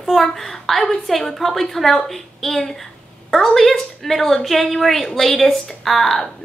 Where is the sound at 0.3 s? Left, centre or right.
Centre.